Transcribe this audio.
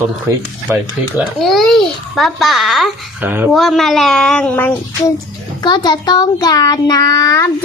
ต้นพริกใบพริกแล้ว เอ้ยป๊าป๋า ครับ วัวแมลงมันก็จะต้องการน้ำ